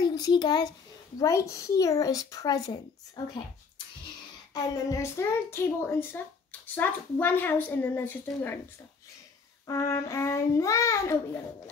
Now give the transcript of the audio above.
You can see, guys, right here is presents. Okay. And then there's their table and stuff. So that's one house, and then that's just their yard and stuff. And then, oh, we got a little.